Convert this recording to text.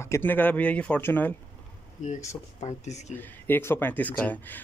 कितने का है भैया ये फॉर्चून ऑयल? ये 135 की है। 135 का है।